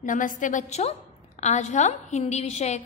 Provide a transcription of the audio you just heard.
नमस्ते बच्चों, आज हम हिंदी विषय।